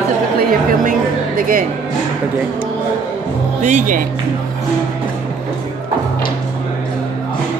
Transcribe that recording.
Typically, you're filming the game. The game. The game.